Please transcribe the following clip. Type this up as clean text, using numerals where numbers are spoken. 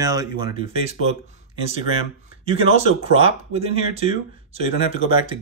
You want to do Facebook, Instagram. You can also crop within here too, so you don't have to go back to